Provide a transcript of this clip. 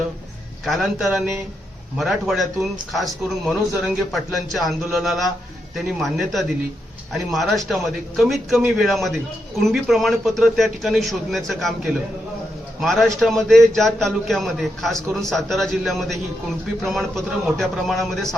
कालांतराने मराठवाड्यातून खास करून मनोज जरांगे पाटलांच्या आंदोलनाला त्यांनी मान्यता दिली आणि महाराष्ट्रामध्ये कमीत कमी वेळामध्ये कुणबी प्रमाणपत्र त्या ठिकाणी शोधण्याचं काम केलं. महाराष्ट्रामध्ये ज्या तालुक्यामध्ये, खास करून सातारा जिल्ह्यामध्येही कुणबी प्रमाणपत्र मोठ्या प्रमाणामध्ये.